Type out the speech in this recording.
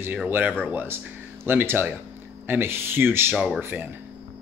Or whatever it was. Let me tell you, I'm a huge Star Wars fan.